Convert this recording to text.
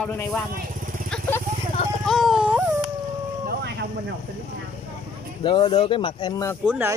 Đường này qua nè. Đố ai thông minh học sinh lớp nào. Đưa cái mặt em cuốn đây.